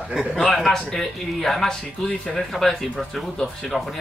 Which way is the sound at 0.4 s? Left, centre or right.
Centre.